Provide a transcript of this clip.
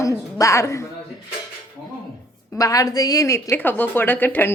બહાર જઈએ ને એટલે ખબર પડે કે ઠંડી.